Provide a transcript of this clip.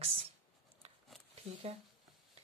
ठीक है।